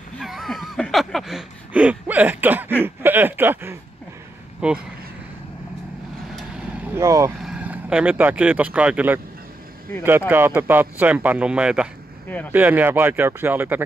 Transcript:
Ehkä. Huh. Joo. Ei mitään, kiitos kaikille, ketkä Kiitos kaikille. Olette taas tsempannut meitä. Hienosti. Pieniä vaikeuksia oli tänne.